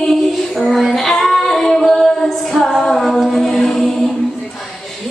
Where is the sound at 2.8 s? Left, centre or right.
Centre.